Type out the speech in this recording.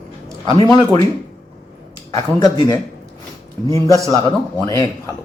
আমি মনে করি এখনকার দিনে নিম গাছ লাগানো অনেক ভালো।